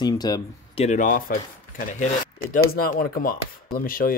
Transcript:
Seem to get it off. I've kind of hit it. It does not want to come off. Let me show you.